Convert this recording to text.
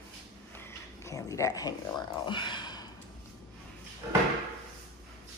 Can't leave that hanging around.